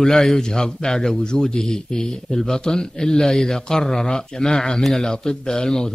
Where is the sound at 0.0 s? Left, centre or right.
Centre.